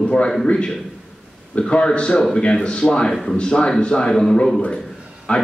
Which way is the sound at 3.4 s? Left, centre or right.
Centre.